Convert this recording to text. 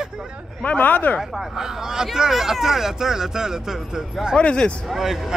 My mother. A turn. What is this?